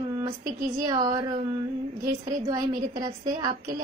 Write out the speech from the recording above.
मस्ती कीजिए और ढेर सारी दुआएं मेरी तरफ से आपके लिए।